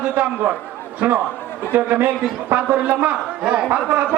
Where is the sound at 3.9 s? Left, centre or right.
Right.